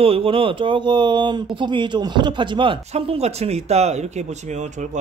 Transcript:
이거는 조금 부품이 조금 허접하지만 상품 가치는 있다, 이렇게 보시면 좋을 것.